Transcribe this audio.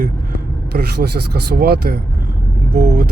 Прийшлося скасувати, бо.